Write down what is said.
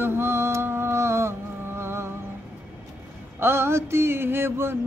हाँ आती है बन।